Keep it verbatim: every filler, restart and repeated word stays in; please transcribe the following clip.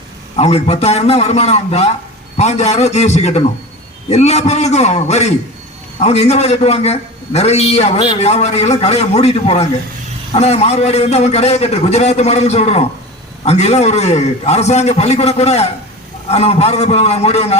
அவங்களுக்கு பத்தாயிரம் தான் வருமானம் வந்தா பாஞ்சாயிரம் ரூபாய் ஜிஎஸ்டி கட்டணும். எல்லா பொருளுக்கும் வரி. அவங்க எங்க போய் கட்டுவாங்க? நிறைய வ- வியாபாரிகள் கடையை மூடிட்டு போறாங்க. ஆனா மார்வாடி வந்து அவன் கடையை கட்டு, குஜராத் மாடல்னு சொல்றோம். அங்கெல்லாம் ஒரு அரசாங்க பள்ளிக்கூடம் கூட நம்ம பாரத பிரதமர் மோடி அங்க.